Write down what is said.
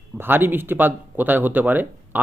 ভারী বৃষ্টিপাত কোথায় হতে পারে?